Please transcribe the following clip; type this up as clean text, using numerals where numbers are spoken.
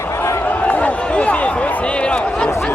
คู่ขี้สูสีพี่น้อง สูสี